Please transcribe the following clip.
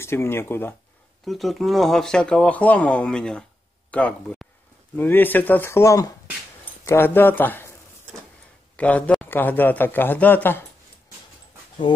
Некуда. Тут много всякого хлама у меня, как бы. Но весь этот хлам когда-то.